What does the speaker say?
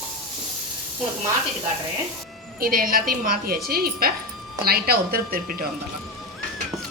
உங்களுக்கு மாற்றிட்டு காட்டுறேன். இதை எல்லாத்தையும் மாற்றியாச்சு. இப்போ லைட்டாக ஒரு திருப்பு திருப்பிட்டு வந்துடலாம்.